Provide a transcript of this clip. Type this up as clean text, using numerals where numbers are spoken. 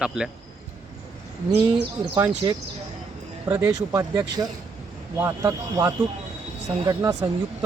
आपल्या. मी इरफान शेख, प्रदेश उपाध्यक्ष, वाहतूक संघटना संयुक्त.